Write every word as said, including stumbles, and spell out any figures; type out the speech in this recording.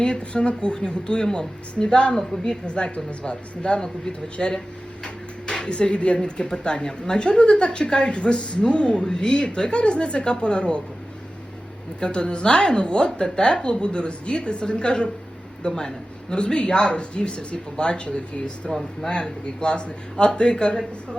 Ми прийшли на кухню, готуємо сніданок, обід, не знаю, як то назвати. Сніданок, обід, вечеря. І Сергій дає мені таке питання: на чого люди так чекають весну, літо? Яка різниця, яка пора року? Я кажу, то не знаю, ну от, те тепло буде, роздітися. Він каже до мене: ну розумію, я роздівся, всі побачили, який стронгмен, такий класний. А ти, каже, як ти сказав?